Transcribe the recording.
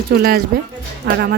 চলে আসবে। আর আমার।